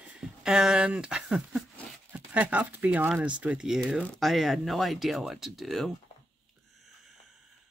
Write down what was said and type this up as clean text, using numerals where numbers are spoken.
And I have to be honest with you, I had no idea what to do.